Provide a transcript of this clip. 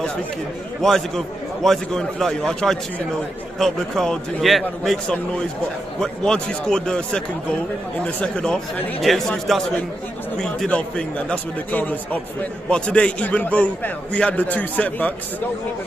I was thinking, why is it going flat? You know, I tried to, you know, help the crowd, you know, make some noise. But once we scored the second goal in the second half, Jesus, that's when we did our thing, and that's when the crowd was up for it. But today, even though we had the two setbacks,